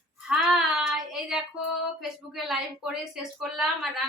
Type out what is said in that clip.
High, এই দেখো ফেসবুকে লাইভ করে শেষ করলাম আর।